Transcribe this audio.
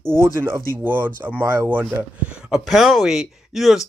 Origin of the words of Mario Wonder. Apparently, you just